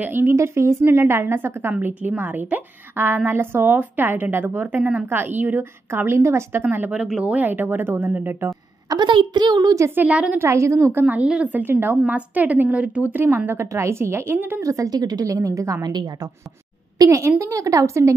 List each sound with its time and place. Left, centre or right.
0.0 s a woman's voice: right
6.9 s speech: centre
7.3 s a woman's voice: right
8.8 s a woman's voice: right
9.1 s a woman's voice: right
9.8 s a woman's voice: right
10.4 s a woman's voice: right
11.1 s speech: centre
11.5 s a woman's voice: right
13.7 s a woman's voice: right
14.6 s speech: right
15.8 s a woman's voice: right
17.0 s a woman's voice: right